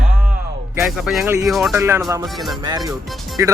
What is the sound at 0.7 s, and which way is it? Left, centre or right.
Speech, centre.